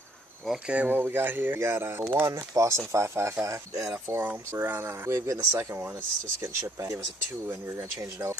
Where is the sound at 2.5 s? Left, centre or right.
Right.